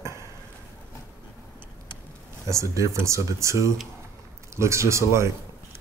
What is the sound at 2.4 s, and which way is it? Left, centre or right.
Speech, right.